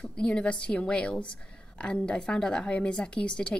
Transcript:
University in Wales, and I found out that Hayao Miyazaki used to take